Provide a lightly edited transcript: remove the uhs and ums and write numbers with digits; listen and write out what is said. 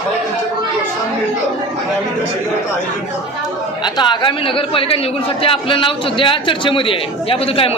मला त्यांच्याकडून प्रोत्साहन मिळतं आणि आम्ही त्या शिबिराचं आयोजन करतो. आता आगामी नगरपालिका निवडणुकीसाठी आपलं नाव सध्या चर्चेमध्ये आहे, याबद्दल काय मत?